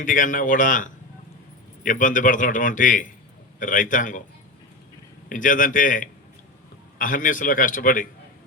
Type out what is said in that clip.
ఇంటికన్నా కూడా ఇబ్బంది పడుతున్నటువంటి రైతాంగం. ఎంచేతంటే అహర్నిశలో కష్టపడి.